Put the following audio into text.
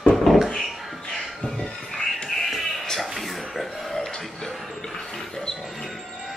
Top me up, I'll take that, bro. That got something.